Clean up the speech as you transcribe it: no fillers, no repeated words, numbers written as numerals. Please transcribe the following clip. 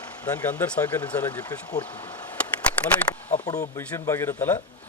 దానికి అందరు సహకరించాలని చెప్పేసి కోరుకుంటున్నాం. మళ్ళీ అప్పుడు మిషన్ భగీరథల.